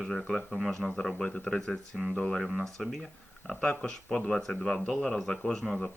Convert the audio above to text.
Як легко можна заробити 37 доларів на собі, а також по 22 долара за кожного.